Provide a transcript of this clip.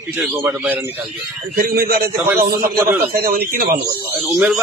पिटेर गाउँबाट बाहिर निकालिदियो। फेरि उम्मेदवारले चाहिँ खतरा हुन सक्ने अवस्था छैन भने किन भन्नुभयो? उम्मेदवार।